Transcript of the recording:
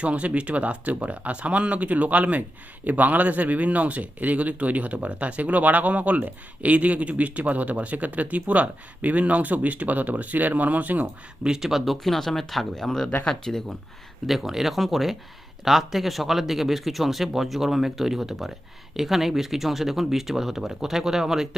অংশে বৃষ্টিপাত আসতেও পারে। আর সামান্য কিছু লোকাল মেঘ এই বাংলাদেশের বিভিন্ন অংশে এদিক ওদিক তৈরি হতে পারে, তাই সেগুলো বাড়া কমা করলে এই দিকে কিছু বৃষ্টিপাত হতে পারে। সেক্ষেত্রে ত্রিপুরার বিভিন্ন অংশেও বৃষ্টিপাত হতে পারে। সিলেট, ময়মনসিংহেও বৃষ্টিপাত দক্ষিণ আসামে থাকবে। আমরা দেখাচ্ছি, দেখুন দেখুন এরকম করে রাত থেকে সকালের দিকে বেশ কিছু অংশে বজ্রগর্ভ মেঘ তৈরি হতে পারে। এখানে বেশ কিছু অংশে দেখুন বৃষ্টিপাত হতে পারে। কোথায় কোথায় আমরা দেখতে